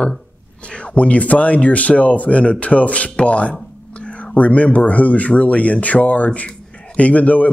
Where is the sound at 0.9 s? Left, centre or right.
Left.